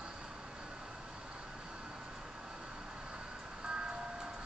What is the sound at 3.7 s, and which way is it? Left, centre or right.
Vehicle, right.